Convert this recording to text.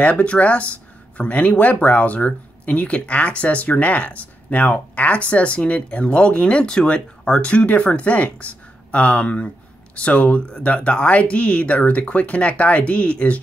Web address from any web browser, and you can access your NAS. Now, accessing it and logging into it are two different things. So the ID, or the QuickConnect ID, is